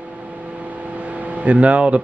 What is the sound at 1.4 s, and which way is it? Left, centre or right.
Speech, right.